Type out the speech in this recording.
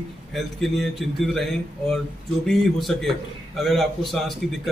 Health के लिए चिंतित रहें और जो भी हो सके, अगर आपको सांस की दिक्कत।